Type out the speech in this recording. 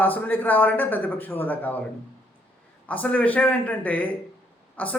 అసెంబ్లీకి రావాలంటే ప్రతిపక్ష హోదా కావాలని. అసలు విషయం ఏంటంటే, అసలు.